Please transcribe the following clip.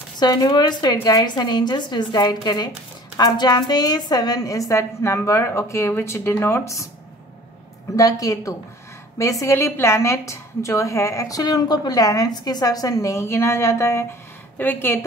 So universe, spirit guides and angels, please guide करें। आप जानते हैं 7 is that number, okay, which denotes the Ketu. Basically planet जो है, एक्चुअली उनको प्लैनेट्स के हिसाब से नहीं गिना जाता है, तो केतु।